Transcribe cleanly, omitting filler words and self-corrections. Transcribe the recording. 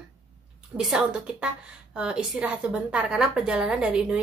Bisa untuk kita istirahat sebentar karena perjalanan dari Indonesia.